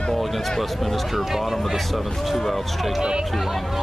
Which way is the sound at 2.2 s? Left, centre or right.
Centre.